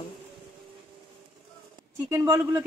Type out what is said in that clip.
Chicken বলগুলোকে।